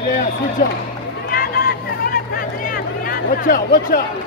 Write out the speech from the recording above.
Switch on. Watch out, watch out.